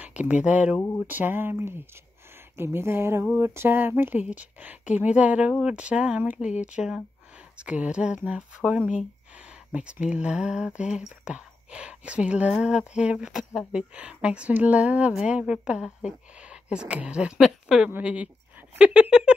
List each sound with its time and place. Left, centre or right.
0.0 s speech: right
1.0 s a sound: right
2.5 s speech: right; by 17.3 s centre
17.4 s speech: centre
18.0 s speech: right